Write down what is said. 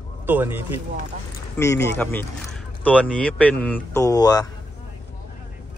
ตัวนี้ที่ มีครับมี ตัวนี้เป็นตัว